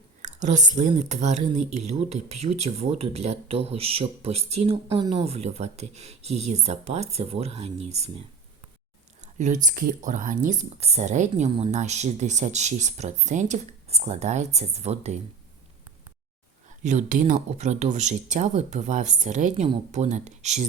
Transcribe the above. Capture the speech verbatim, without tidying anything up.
Рослини, тварини і люди п'ють воду для того, щоб постійно оновлювати її запаси в організмі. Людський організм в середньому на шістдесят шість відсотків складається з води. Людина упродовж життя випиває в середньому понад